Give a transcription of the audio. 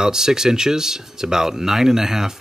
About 6 inches. It's about 9.5